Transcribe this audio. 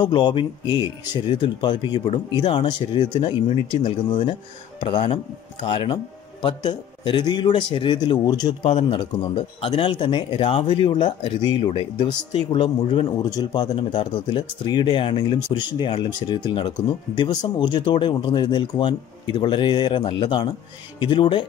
Globin A ശരീരത്തിൽ ഉത്പാദിപ്പിക്കപ്പെടും. ഇതാണ് ശരീരത്തിന് ഇമ്മ്യൂണിറ്റി നൽകുന്നതിന് പ്രധാനം കാരണം. 10, രതിയിലൂടെ ശരീരത്തിൽ ഊർജ്ജോത്പാദനം നടക്കുന്നുണ്ട്. അതിനാൽ തന്നെ രാവിലെയുള്ള രതിയിലൂടെ ദിവസത്തേക്കുള്ള മുഴുവൻ ഊർജ്ജോത്പാദനം യഥാർത്ഥത്തിൽ സ്ത്രീയുടെ ആണെങ്കിലും പുരുഷന്റെ ആണെങ്കിലും ശരീരത്തിൽ നടക്കുന്നു. ദിവസം ഊർജ്ജത്തോടെ ഉണർന്നെഴുന്നേൽക്കുവാൻ ഇത് വളരെയേറെ നല്ലതാണ്. ഇതിലൂടെ